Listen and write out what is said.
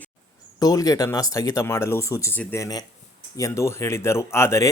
ಟೋಲ್ಗೇಟನ್ನು ಸ್ಥಗಿತ ಮಾಡಲು ಸೂಚಿಸಿದ್ದೇನೆ ಎಂದು ಹೇಳಿದ್ದರು. ಆದರೆ.